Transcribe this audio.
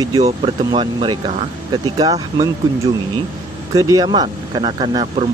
Video pertemuan mereka ketika mengunjungi kediaman kanak-kanak.